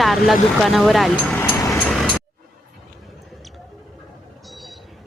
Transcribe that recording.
4ला दुकानावर आले.